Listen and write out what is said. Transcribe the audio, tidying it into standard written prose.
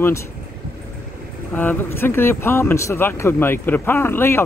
Think of the apartments that that could make, but apparently I've